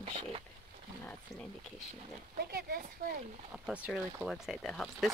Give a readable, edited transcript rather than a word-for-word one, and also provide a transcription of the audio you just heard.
Shape, and that's an indication of it. Look at this one. I'll post a really cool website that helps. This